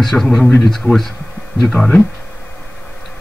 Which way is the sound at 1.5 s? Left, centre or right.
Centre.